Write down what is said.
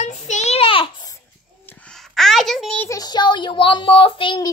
See this? I just need to show you one more thing.